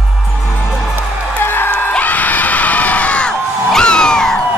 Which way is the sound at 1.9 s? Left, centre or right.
Left.